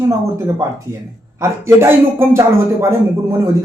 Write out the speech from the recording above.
কৃষ্ণনগর থেকে প্রার্থী এনে। আর এটাই মোক্ষম চাল হতে পারে মুকুটমণি।